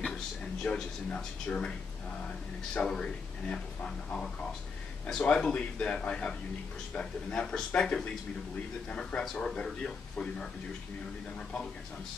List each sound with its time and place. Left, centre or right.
0.7 s speech: centre
2.7 s speech: centre